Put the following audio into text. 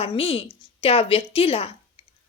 मी त्या व्यक्तीला.